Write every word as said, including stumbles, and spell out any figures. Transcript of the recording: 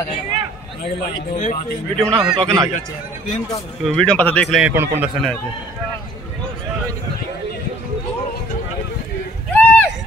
Video बना तो ना वीडियो में पता देख लेंगे कौन कौन दर्शन आए थे।